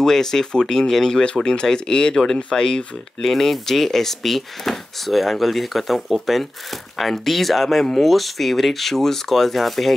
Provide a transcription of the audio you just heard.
USA 14 यानी US 14 size Air Jordan 5 लेने JSP। सो यार गलती से करता हूँ open, and these are my most favourite shoes cause यहाँ पे है।